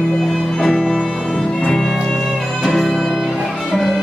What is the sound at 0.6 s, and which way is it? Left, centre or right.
Music, centre.